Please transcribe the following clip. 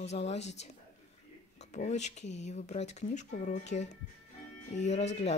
Залазить к полочке и выбрать книжку в руки и разглядывать.